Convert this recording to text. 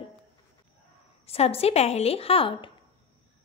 सबसे पहले हार्ट।